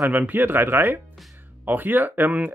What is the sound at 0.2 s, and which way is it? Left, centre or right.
Speech, right.